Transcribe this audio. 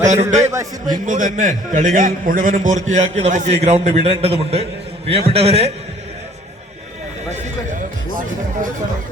ഇന്ന് തന്നെ കളികൾ മുഴുവനും പൂർത്തിയാക്കി നമുക്ക് ഈ ഗ്രൗണ്ട് വിടേണ്ടതുണ്ട്. പ്രിയപ്പെട്ടവരെ.